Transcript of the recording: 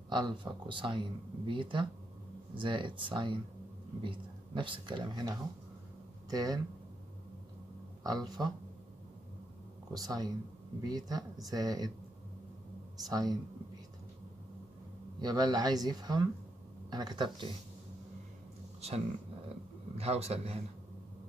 Alpha cosine beta زائد sine beta. نفس الكلام هنا اهو، tan alpha cosine beta زائد sine beta. يبقى اللي عايز يفهم أنا كتبت إيه عشان الهوسة اللي هنا.